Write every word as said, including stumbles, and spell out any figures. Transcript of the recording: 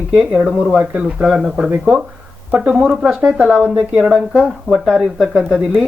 ಎರಡು ಮೂರು ವಾಕ್ಯದಲ್ಲಿ ಉತ್ತರಗಳನ್ನು ಕೊಡಬೇಕು. ಒಟ್ಟು ಮೂರು ಪ್ರಶ್ನೆ, ತಲಾ ಒಂದಕ್ಕೆ ಎರಡು ಅಂಕ. ಒಟ್ಟಾರೆ ಇರ್ತಕ್ಕಂಥದ್ದು ಇಲ್ಲಿ.